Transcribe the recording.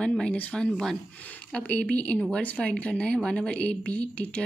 1 -1 1। अब A B inverse find करना है, 1 over A B.